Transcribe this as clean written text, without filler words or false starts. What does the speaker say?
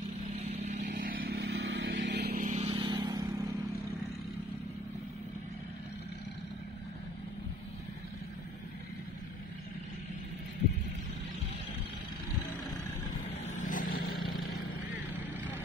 (no speech)